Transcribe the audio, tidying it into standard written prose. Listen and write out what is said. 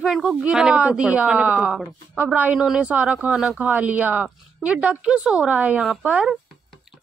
को गिरा दिया। अब राइनो ने सारा खाना खा लिया। ये डक क्यों सो रहा है यहाँ पर?